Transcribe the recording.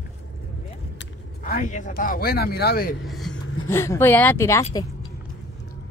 Ay, esa estaba buena, mira, ve. Pues ya la tiraste.